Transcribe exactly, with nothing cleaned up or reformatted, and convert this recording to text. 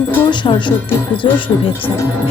শুভ সরস্বতী পুজোর শুভেচ্ছা।